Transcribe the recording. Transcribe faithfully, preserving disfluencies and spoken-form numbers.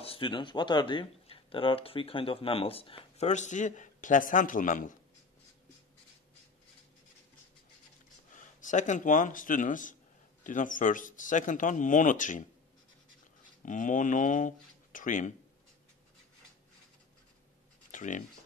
Students, what are they? There are three kind of mammals. Firstly, placental mammal. Second one, students, this one first. Second one, monotreme. Monotreme. Treme.